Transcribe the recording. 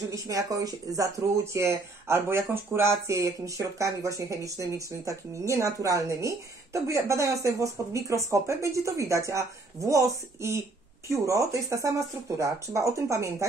Zażyliśmy jakąś zatrucie albo jakąś kurację jakimiś środkami właśnie chemicznymi, czyli takimi nienaturalnymi, to badając ten włos pod mikroskopem będzie to widać, a włos i pióro to jest ta sama struktura. Trzeba o tym pamiętać.